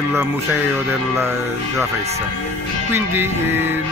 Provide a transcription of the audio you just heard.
Museo della Festa. Quindi.